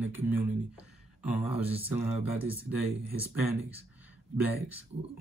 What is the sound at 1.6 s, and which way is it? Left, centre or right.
Mantra, left.